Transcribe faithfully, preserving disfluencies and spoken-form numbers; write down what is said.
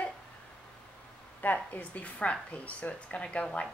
That is the front piece, so it's gonna go like